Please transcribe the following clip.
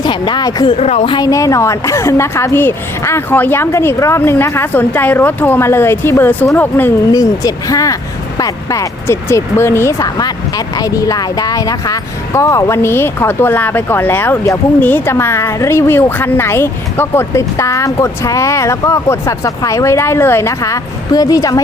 แถมได้คือเราให้แน่นอน นะคะพี่อ่ะขอย้ำกันอีกรอบนึงนะคะ สนใจรถโทรมาเลยที่เบอร์ 0611758877 เบอร์นี้สามารถ add ID Line ได้นะคะ ก็วันนี้ขอตัวลาไปก่อนแล้ว เดี๋ยวพรุ่งนี้จะมารีวิวคันไหน ก็กดติดตามกดแชร์ แล้วก็กด Subscribe ไว้ได้เลยนะคะ เพื่อที่จะไม่